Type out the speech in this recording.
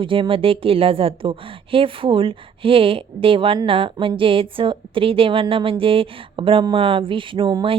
पूजेमध्ये केला जातो. हे फूल हे देवांना म्हणजेच त्रिदेवांना म्हणजे ब्रह्मा, विष्णू, महेश.